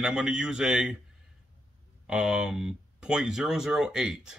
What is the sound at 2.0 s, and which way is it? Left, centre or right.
Speech, centre.